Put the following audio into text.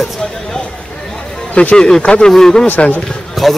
Peki kadro buna uygun mu sence? Kadro.